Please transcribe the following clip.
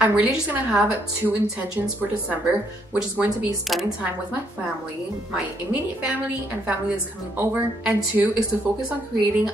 I'm really just gonna have two intentions for December, which is going to be spending time with my family, my immediate family and family that's coming over, and two is to focus on creating